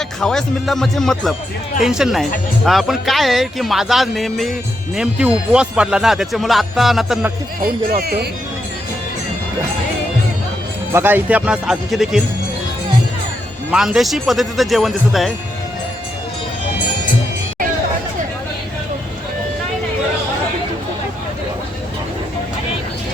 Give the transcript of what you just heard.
खावायस मिळलं म्हणजे मतलब टेन्शन नाही. पण काय आहे की माझा आज नेहमी नेमकी उपवास पडला ना, त्याच्यामुळे आत्ता ना तर नक्कीच खाऊन गेलो असतो. बघा, इथे आपणास आणखी देखील माणदेशी पद्धतीचं जेवण दिसत आहे.